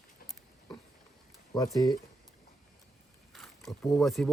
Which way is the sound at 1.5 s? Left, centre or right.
Centre.